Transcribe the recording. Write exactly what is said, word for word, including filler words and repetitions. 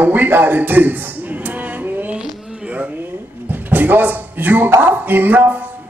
We are the tails. Because you have enough.